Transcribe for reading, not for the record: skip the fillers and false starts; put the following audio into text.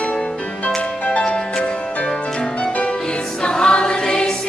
It's the holiday.